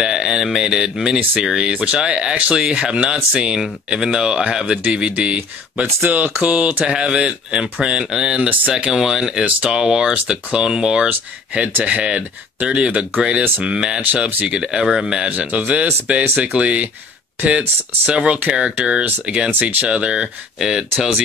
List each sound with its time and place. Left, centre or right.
0.0 s speech: centre
1.6 s speech: right
6.0 s speech: right
6.4 s speech: right; by 9.4 s centre
9.6 s speech: centre
11.1 s speech: right
13.7 s speech: right
15.2 s speech: right
20.5 s speech: centre